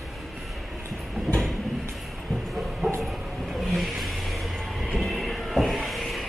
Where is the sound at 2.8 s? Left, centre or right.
Right.